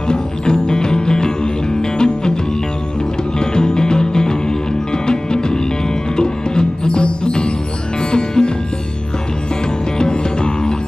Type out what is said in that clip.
(no speech)